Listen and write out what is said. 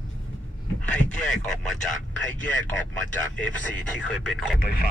ให้แยกออกมาจาก FC ที่เคยเป็นของไปฟัง